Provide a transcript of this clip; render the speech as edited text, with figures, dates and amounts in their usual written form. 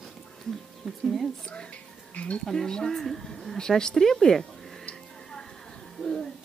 Mulțumesc. Uite așa. Așa și trebuie.